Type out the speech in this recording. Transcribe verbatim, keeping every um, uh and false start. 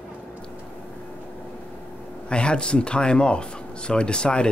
I had some time off, so I decided